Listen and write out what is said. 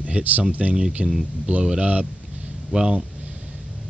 Hit something, you can blow it up. Well,